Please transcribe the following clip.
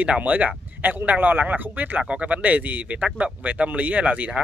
Nào mới cả. Em cũng đang lo lắng là không biết là có cái vấn đề gì về tác động về tâm lý hay là gì đó.